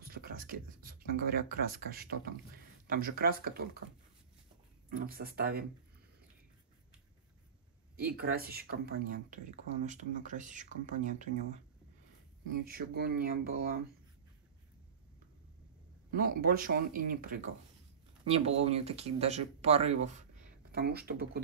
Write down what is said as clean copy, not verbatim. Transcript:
После краски, собственно говоря, краска, что там? Там же краска только в составе. И красящий компонент. То есть главное, чтобы на красящий компонент у него ничего не было. Ну, больше он и не прыгал. Не было у него таких даже порывов к тому, чтобы куда.